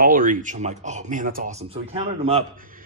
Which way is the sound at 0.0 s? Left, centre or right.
Right.